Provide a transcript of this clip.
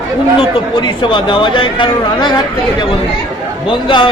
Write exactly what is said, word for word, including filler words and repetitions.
উন্নত পরিষেবা দেওয়া যায়। কারণ রানাঘাট থেকে যেমন বনগাঁ।